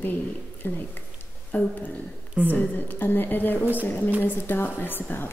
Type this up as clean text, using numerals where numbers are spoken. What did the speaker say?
Be like open, so that, and they're also, I mean, there's a darkness about.